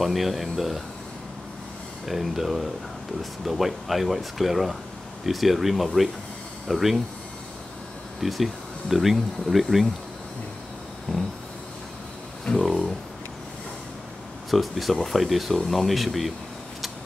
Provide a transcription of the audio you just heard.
Cornea and the white eye, white sclera. Do you see a rim of red? A ring? Do you see the ring, red ring? Yeah. So this is about 5 days. So normally should be.